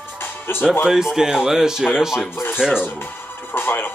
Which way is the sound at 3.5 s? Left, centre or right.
Left.